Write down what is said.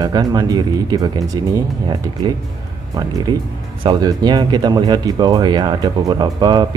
Gunakan Mandiri di bagian sini ya, diklik Mandiri. Selanjutnya kita melihat di bawah ya, ada beberapa